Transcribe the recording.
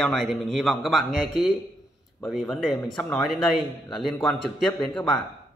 Này thì mình hy vọng các bạn nghe kỹ, bởi vì vấn đề mình sắp nói đến đây là liên quan trực tiếp đến các bạn.